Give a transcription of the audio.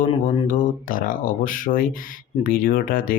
বন্ধু, তারা অবশ্যই ভিডিওটা।